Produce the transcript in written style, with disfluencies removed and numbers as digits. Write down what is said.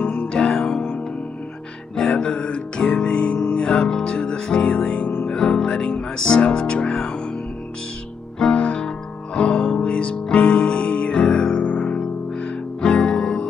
Down, never giving up to the feeling of letting myself drown. Always be here. You'll